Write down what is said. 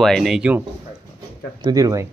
भाई नहीं क्यों? क्यों धीरू भाई?